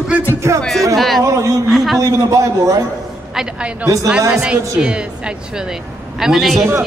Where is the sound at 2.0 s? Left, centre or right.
Right.